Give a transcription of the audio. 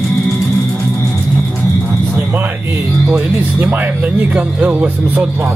Снимай и плейлист снимаем на Nikon L820.